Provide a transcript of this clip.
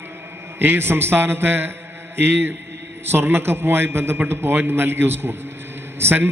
ഈ സംസ്ഥാനത്തെ ഈ സ്വർണ്ണക്കപ്പുമായി ബന്ധപ്പെട്ട് പോയിന്റ് നൽകിയ സ്കൂൾ. സെന്റ്.